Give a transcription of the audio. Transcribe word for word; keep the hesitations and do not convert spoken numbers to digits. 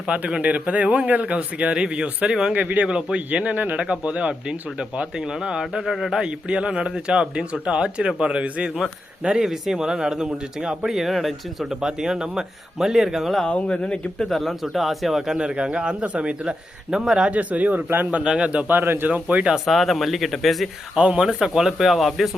பார்த்து கொண்டு இருப்பது உங்கள் கௌசிகா ரிவ்யூ. சரி வாங்க, வீடியோக்குள்ள போய் என்னென்ன நடக்க போகுது அப்படின்னு சொல்லிட்டு பார்த்தீங்கன்னா, அடடடடா இப்படியெல்லாம் நடந்துச்சா அப்படின்னு சொல்லிட்டு ஆச்சரியப்படுற விஷயமா நிறைய விஷயமெல்லாம் நடந்து முடிஞ்சிச்சுங்க. அப்படி என்ன நடந்துச்சுன்னு சொல்லிட்டு பார்த்தீங்கன்னா, நம்ம மல்லி இருக்காங்களா, அவங்க வந்து கிஃப்ட் தரலாம்னு சொல்லிட்டு ஆசையாக உக்காந்து இருக்காங்க. அந்த சமயத்தில் நம்ம ராஜேஸ்வரி ஒரு பிளான் பண்ணுறாங்க. இந்த பாரு ரஞ்சிதம், போயிட்டு அசாத மல்லிக்கிட்ட பேசி அவன் மனசை குழப்பு, அவள் அப்படியே.